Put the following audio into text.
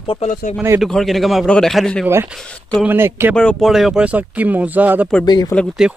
ওপৰত পালে চাওক, মানে এইটো ঘৰ কেনেকুৱা মই আপোনালোকক দেখাই দিছোঁ একেবাৰে। তো মানে একেবাৰে ওপৰত আহিব পাৰে। চাওক কি মজা এটা পৰিৱেশ এইফালে গোটেই।